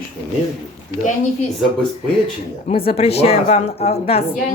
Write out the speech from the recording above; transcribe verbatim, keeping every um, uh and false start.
Енергію для Я не фи- забезпечення. Мы запрещаем вам а, нас Я.